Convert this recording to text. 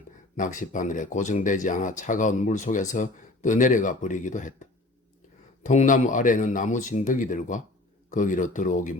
낚싯바늘에 고정되지 않아 차가운 물속에서 떠내려가 버리기도 했다. 통나무 아래에는 나무 진드기들과 거기로 들어오기.